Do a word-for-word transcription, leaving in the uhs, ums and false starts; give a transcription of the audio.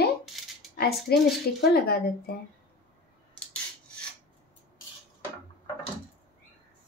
Ice cream stick को लगा देते हैं।